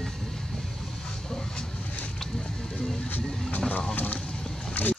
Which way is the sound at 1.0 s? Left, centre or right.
Centre.